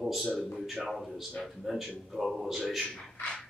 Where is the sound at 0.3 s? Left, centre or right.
Left.